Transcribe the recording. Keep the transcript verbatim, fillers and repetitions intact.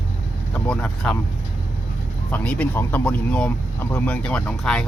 ตำบลหัดคำ ฝั่งนี้เป็นของตำบลหินโงมอำเภอเมืองจังหวัดหนองคาย